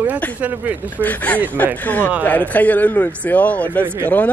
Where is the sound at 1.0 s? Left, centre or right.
Centre.